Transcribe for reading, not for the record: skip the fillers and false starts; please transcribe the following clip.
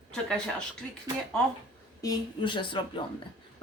Czeka się, aż kliknie, o, i już jest robiony.